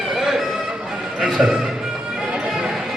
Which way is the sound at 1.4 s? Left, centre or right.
Centre.